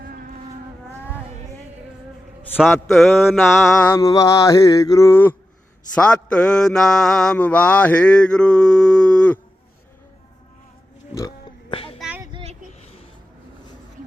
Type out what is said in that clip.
Satnam Waheguru, Satnam Waheguru.